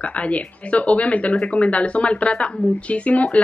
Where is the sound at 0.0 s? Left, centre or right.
Left.